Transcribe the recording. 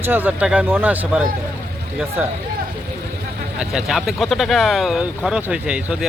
50,000 টাকা আমি অনায়াসে বাড়াইতে পারি, ঠিক আছে। আচ্ছা আচ্ছা, আপনি কত টাকা খরচ হয়েছে এই সৌদি?